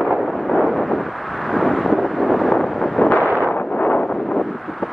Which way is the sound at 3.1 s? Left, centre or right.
Left.